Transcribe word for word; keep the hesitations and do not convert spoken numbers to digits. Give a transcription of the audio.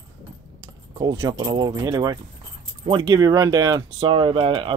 Cole's jumping all over me. Anyway, I want to give you a rundown. Sorry about it. I